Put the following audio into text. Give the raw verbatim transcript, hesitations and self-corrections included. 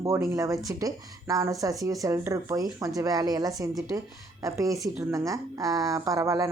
போர்டிங்கில் வச்சுட்டு நானும் சசியும் ஷெல்டருக்கு போய் கொஞ்சம் வேலையெல்லாம் செஞ்சுட்டு பேசிகிட்டு இருந்தேங்க. பரவாயில்ல.